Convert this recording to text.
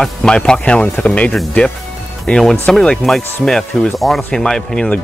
My puck handling took a major dip. You know, when somebody like Mike Smith, who is honestly, in my opinion, the